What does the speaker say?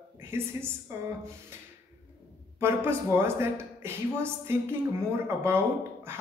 His purpose was that he was thinking more about